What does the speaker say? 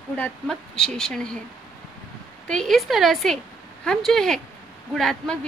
गुणात्मक विशेषण है। तो इस तरह से हम जो है गुणात्मक।